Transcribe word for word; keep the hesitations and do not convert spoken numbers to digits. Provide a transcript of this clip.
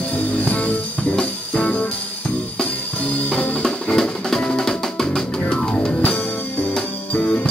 (no speech)